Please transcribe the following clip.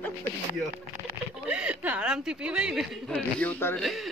આરામથી પીવાય ને. વિડીયો ઉતારે છે.